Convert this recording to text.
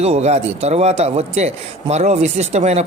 ఉగాది తరువాత వచ్చే మరో విశిష్టమైన.